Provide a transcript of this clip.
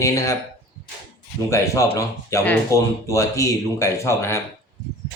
น้นนะครับ ลุงไก่ชอบเนาะจะวงกลมตัวที่ลุงไก่ชอบนะครับ